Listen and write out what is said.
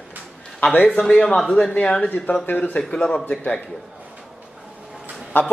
അതേസമയം അത് തന്നെയാണ് ചിത്രത്തെ ഒരു സെക്യുലർ ഒബ്ജക്റ്റ് ആക്കിയത്.